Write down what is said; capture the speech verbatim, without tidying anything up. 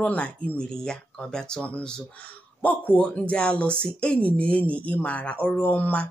Na ị nwere ya ka ọ bịa tụọ nzu. Kpọkuo ndị alụsị, enyi na enyi ị maara ọrụ ọma.